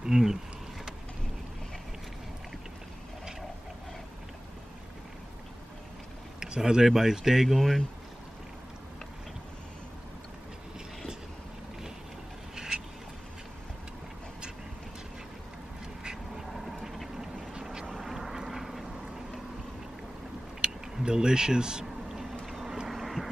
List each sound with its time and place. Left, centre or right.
0.0 s a sound: centre
6.4 s speech: centre
7.4 s speech: centre
12.5 s a sound: centre
16.0 s duck: centre
17.9 s duck: centre
20.6 s a sound: right
22.5 s vehicle: centre
22.8 s quack: centre